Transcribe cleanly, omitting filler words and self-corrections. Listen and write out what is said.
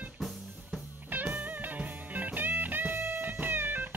(no speech)